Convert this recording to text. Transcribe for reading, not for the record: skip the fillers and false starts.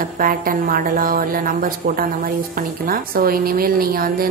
Pattern மாடலோ இல்லை numbers போட்டு அந்த மாதிரி யூஸ் பண்ணிக்கலாம். ஸோ இனிமேல் நீங்கள் வந்து